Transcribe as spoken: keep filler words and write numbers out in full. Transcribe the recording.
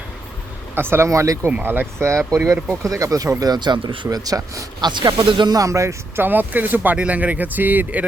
আসসালামু আলাইকুম, আল-আকসা পরিবারের পক্ষ থেকে আপনাদের সকলকে জানাচ্ছি আন্তরিক শুভেচ্ছা। আজকে আপনাদের জন্য আমরা চমৎকার কিছু পার্টি লেহেঙ্গা রেখেছি। এটা।